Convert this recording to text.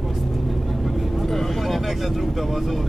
Majdnem meg lett rúgdava az.